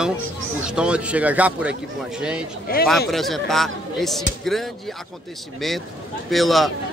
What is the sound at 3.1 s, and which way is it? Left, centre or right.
A man's voice, centre.